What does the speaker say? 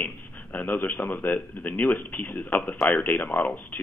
And those are some of the newest pieces of the FHIR data models.